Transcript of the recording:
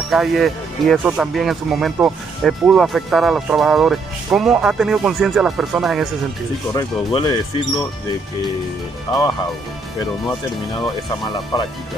Calle y eso también en su momento pudo afectar a los trabajadores. ¿Cómo ha tenido conciencia las personas en ese sentido? Sí, correcto. Duele decirlo de que ha bajado, pero no ha terminado esa mala práctica.